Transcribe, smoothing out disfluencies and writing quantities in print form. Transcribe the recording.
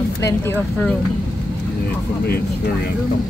Plenty of room. Yeah, for me it's very uncomfortable.